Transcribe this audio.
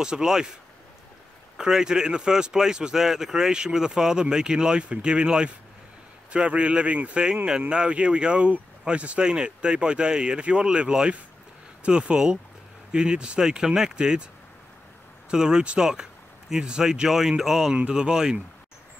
Of life. Created it in the first place, was there at the creation with the Father, making life and giving life to every living thing, and now here we go, I sustain it day by day. And if you want to live life to the full, you need to stay connected to the rootstock. You need to stay joined on to the vine.